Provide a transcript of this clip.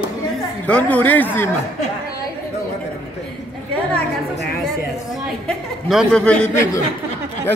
Son durísimas. Gracias. No, pues Felipito. Ya.